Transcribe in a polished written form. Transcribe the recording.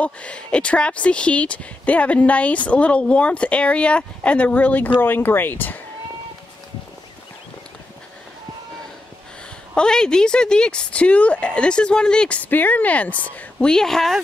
It traps the heat. They have a nice little warmth area and they're really growing great. Okay, these are the two, this is one of the experiments. We have